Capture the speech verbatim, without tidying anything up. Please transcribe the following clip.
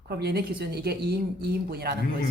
그럼 얘네 기준은 이게 이 인, 이 인분이라는 거지.